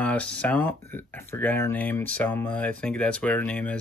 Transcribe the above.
I forgot her name, Salma, I think that's what her name is.